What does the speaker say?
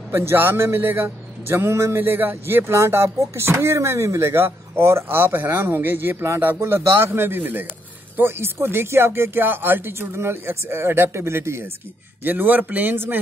पंजाब में मिलेगा, जम्मू में मिलेगा, ये प्लांट आपको कश्मीर में भी मिलेगा और आप हैरान होंगे ये प्लांट आपको लद्दाख में भी मिलेगा। तो इसको देखिए आपके क्या अल्टीट्यूडनल एडेप्टेबिलिटी है इसकी। ये लोअर प्लेन्स में।